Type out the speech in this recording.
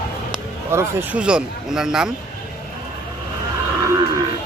ওরফে সুজন ওনার নাম।